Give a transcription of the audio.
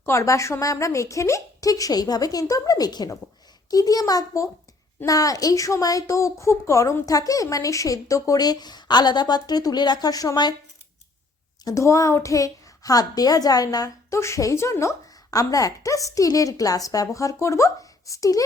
করবার সময় আমরা মেখে নিই, ঠিক সেইভাবে কিন্তু আমরা মেখে নেবো। কী দিয়ে মাখবো না, এই সময় তো খুব গরম থাকে, মানে সেদ্ধ করে আলাদা পাত্রে তুলে রাখার সময় ধোঁয়া ওঠে, হাত দেয়া যায় না, তো সেই জন্য আমরা একটা স্টিলের গ্লাস ব্যবহার করব। স্টিলের।